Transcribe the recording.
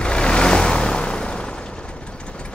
(no speech)